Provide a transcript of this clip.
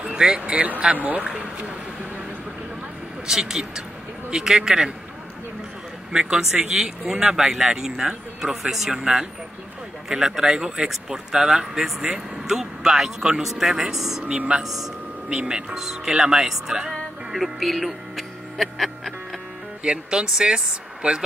De el amor chiquito. ¿Y qué creen? Me conseguí una bailarina profesional que la traigo exportada desde Dubái. Con ustedes, ni más ni menos que la maestra Lupilu. Y entonces, pues.